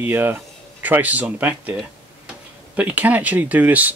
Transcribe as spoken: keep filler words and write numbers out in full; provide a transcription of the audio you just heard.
uh, traces on the back there. But you can actually do this.